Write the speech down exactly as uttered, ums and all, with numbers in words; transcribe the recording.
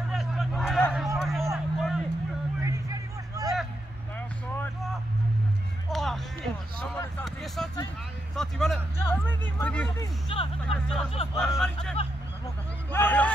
Santi, run it.